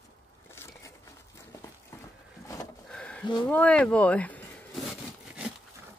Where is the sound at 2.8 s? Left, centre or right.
Centre.